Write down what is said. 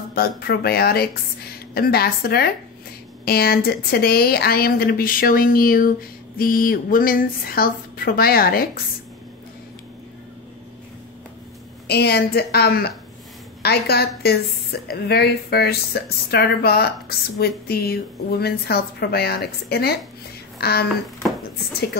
Bug Probiotics Ambassador, and today I am going to be showing you the Women's Health Probiotics. And I got this very first starter box with the Women's Health Probiotics in it. Let's take a